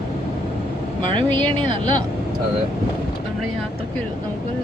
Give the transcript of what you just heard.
മഴ പെയ്യണേ നല്ല. അതെ. നമ്മുടെ യാത്രയ്ക്കൊരു നമുക്കൊരു.